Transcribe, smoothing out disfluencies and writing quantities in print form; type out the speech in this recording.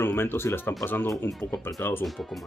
El momento si la están pasando un poco apretados o un poco mal.